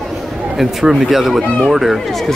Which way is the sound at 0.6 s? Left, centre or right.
Centre.